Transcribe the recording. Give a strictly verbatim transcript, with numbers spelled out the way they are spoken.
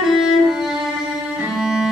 (no speech)